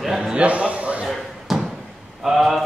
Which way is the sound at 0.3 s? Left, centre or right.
Right.